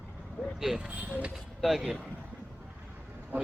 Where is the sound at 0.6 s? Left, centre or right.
Centre.